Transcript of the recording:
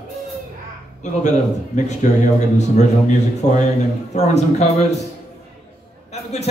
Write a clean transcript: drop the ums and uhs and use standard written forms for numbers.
A little bit of mixture here. We're going to do some original music for you and then throw in some covers. Have a good time.